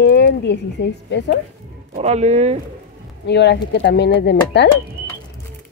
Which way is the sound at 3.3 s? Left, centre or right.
Left.